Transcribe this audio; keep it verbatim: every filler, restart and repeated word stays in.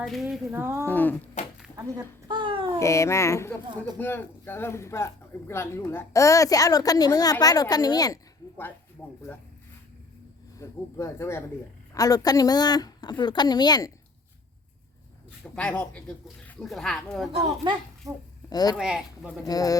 ดีพี่น้อง อืม อันนี้ก็ป้า แก่มา มึงกับมึงกับเมื่อแล้วมึงจะไปกระลาอยู่แล้ว เออสิเอารถคันนี้มึงอะไปรถคันนี้เมียน มึงไปมองกูละเดี๋ยวกูเพื่อจะแวะมาเดือด เอารถคันนี้มึงอะเอารถคันนี้เมียน ก็ไปหอบมึงกระหากเลย ออกไหม เออ แวะมัน เออ